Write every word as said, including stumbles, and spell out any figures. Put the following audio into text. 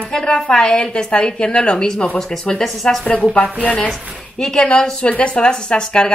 Ángel Rafael te está diciendo lo mismo, pues que sueltes esas preocupaciones y que no sueltes todas esas cargas.